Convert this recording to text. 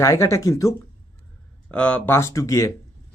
জায়গাটা কিন্তু বাসটুগিয়ে।